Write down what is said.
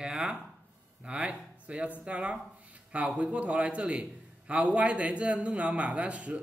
啊，来，所以要知道咯。好，回过头来这里，好，y 等于这样弄了嘛，那十。